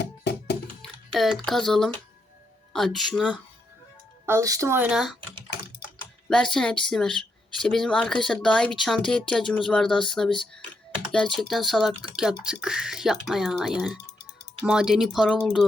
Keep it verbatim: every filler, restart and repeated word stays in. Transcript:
Evet, kazalım. Aç şunu. Alıştım oyuna. Versene, hepsini ver. İşte bizim arkadaşlar daha iyi bir çantaya ihtiyacımız vardı aslında biz. Gerçekten salaklık yaptık. Yapma ya yani. Madeni para buldu.